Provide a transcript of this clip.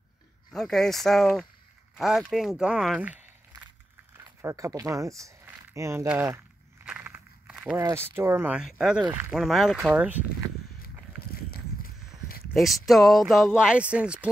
Okay, so I've been gone for a couple months, and where I store my one of my other cars, they stole the license plate.